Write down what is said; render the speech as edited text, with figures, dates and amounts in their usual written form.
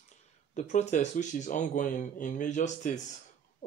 The protest, which is ongoing in major states.